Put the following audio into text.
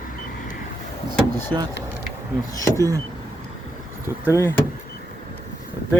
80, 94, 103, 109.